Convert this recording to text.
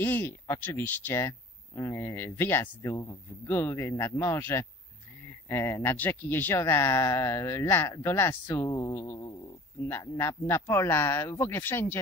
I oczywiście wyjazdu w góry, nad morze, nad rzeki, jeziora, do lasu, na pola, w ogóle wszędzie.